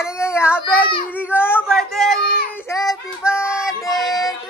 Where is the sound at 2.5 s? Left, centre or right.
Centre.